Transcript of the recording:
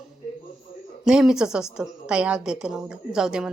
नेहमीचंच असतं, ताई आज देते ना उद्या जाऊ दे.